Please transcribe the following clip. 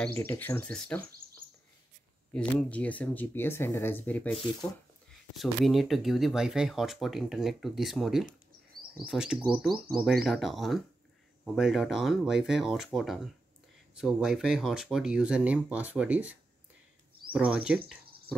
Detection system using GSM, GPS and Raspberry Pi Pico. So we need to give the Wi-Fi hotspot internet to this module. And first go to mobile data on, Wi-Fi hotspot on. So Wi-Fi hotspot username password is project.